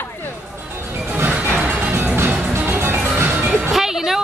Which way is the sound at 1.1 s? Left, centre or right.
Right.